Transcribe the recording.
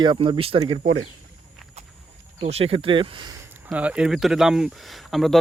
আপনার 20 তারিখের পরে। তো সেক্ষেত্রে এর ভিতরে দাম আমরা।